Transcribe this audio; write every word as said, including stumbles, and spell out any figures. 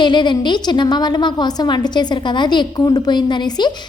చేయలేదండి. చిన్నమ్మ వాళ్ళు మా కోసం వంట చేశారు కదా, అది ఎక్కువ ఉండిపోయింది అనేసి.